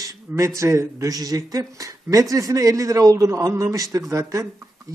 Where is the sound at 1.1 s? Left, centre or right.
Right.